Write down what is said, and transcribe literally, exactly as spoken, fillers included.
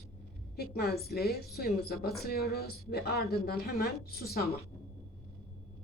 Pekmezli suyumuza batırıyoruz ve ardından hemen susama.